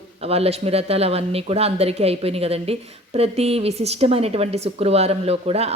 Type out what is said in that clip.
వరలక్ష్మి వ్రతాలు అవన్నీ కూడా అందరికీ అయిపోయినాయి కదండి. ప్రతి విశిష్టమైనటువంటి శుక్రవారంలో కూడా.